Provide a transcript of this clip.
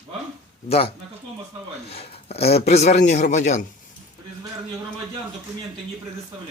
Вам? Да. На каком основании? При зверненні громадян. При зверненні громадян документы не предоставляют.